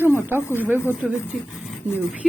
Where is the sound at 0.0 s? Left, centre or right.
Right.